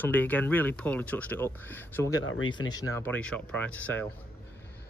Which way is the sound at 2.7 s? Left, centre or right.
Centre.